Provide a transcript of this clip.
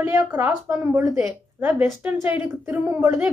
வழியாக கிராஸ் பண்ணும் பொழுது, அதாவது வெஸ்டர்ன் சைடுக்கு திரும்பும் பொழுதே.